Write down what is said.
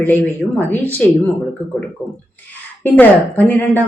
விளைவையும் மகிழ்ச்சியையும் உங்களுக்கு கொடுக்கும். இந்த 12ஆம்.